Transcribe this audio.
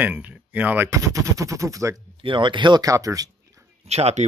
You know, like, like, you know, like a helicopter's choppy.